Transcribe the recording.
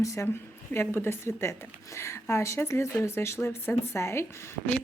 Як буде світити. А ще з Лізою зайшли в Сенсей і